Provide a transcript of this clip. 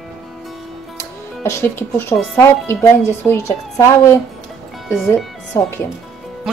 Aż śliwki puszczą sok i będzie słoiczek cały z sokiem.